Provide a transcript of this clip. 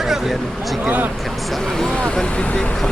Arabian chicken খেপসা। এই দোকানটিতে।